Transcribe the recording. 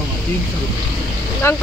300 रुपये।